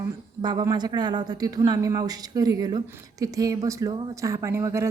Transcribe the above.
बाबा माझ्याकडे आला होता. तिथून आम्ही मावशीच्या घरी गेलो, तिथे बसलो, चहापाणी वगैरे.